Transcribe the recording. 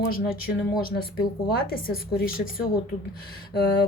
Можна чи не можна спілкуватися, скоріше всього, тут.